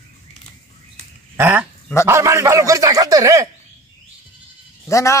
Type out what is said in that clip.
হ্যাঁ, আর মানুষ ভালো করে জাকাত দে রে। দে না।